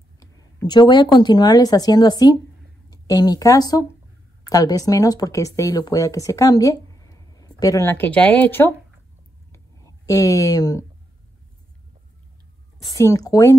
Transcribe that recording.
Yo voy a continuarles haciendo así. En mi caso, tal vez menos porque este hilo pueda que se cambie, pero en la que ya he hecho 50.